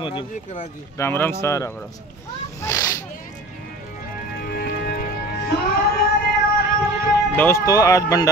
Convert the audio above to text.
राम राम सा, राम राम। दोस्तों आज भंडारा।